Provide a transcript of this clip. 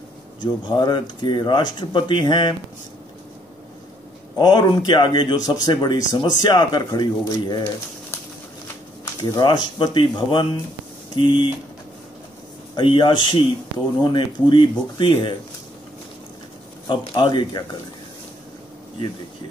जो भारत के राष्ट्रपति हैं और उनके आगे जो सबसे बड़ी समस्या आकर खड़ी हो गई है कि राष्ट्रपति भवन की अय्याशी तो उन्होंने पूरी भुगती है, अब आगे क्या करें, ये देखिए।